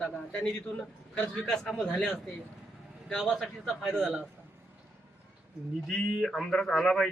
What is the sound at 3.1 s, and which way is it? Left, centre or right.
Speech, centre.